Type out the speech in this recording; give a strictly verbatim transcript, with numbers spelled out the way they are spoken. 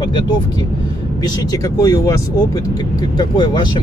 Подготовки. Пишите, какой у вас опыт, какое ваше